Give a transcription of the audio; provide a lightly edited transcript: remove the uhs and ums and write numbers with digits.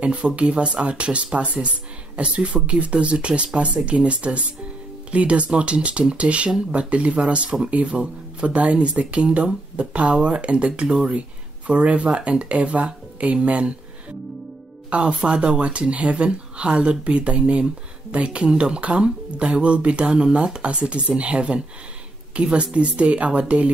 And forgive us our trespasses, as we forgive those who trespass against us. Lead us not into temptation, but deliver us from evil. For thine is the kingdom, the power, and the glory, forever and ever. Amen. Our Father who art in heaven, hallowed be thy name. Thy kingdom come, thy will be done on earth as it is in heaven. Give us this day our daily